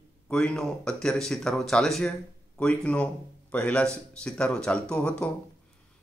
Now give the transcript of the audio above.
કોઈનો અત્યારે સિતારો ચાલે છે, કોઈકનો પહેલાં સિતારો ચાલતો હતો.